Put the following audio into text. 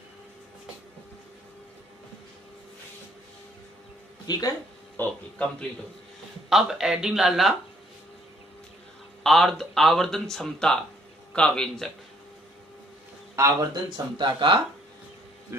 ठीक है, okay, complete हो। अब एडिंग लाला आवर्धन क्षमता का व्यंजक, आवर्धन क्षमता का।